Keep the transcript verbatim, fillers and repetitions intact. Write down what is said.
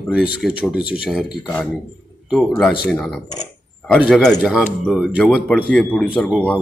प्रदेश के छोटे से शहर की कहानी, तो रायसेन आना पड़ा। हर जगह जहाँ ज़रूरत पड़ती है प्रोड्यूसर को, वहाँ।